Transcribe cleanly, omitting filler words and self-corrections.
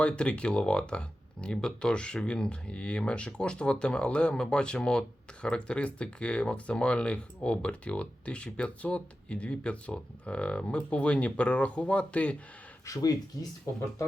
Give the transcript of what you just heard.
2,3 кВт. Нібито ж він і менше коштуватиме, але ми бачимо от характеристики максимальних обертів: от 1500 і 2500. Ми повинні перерахувати швидкість обертання.